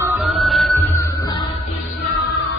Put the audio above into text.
(no speech)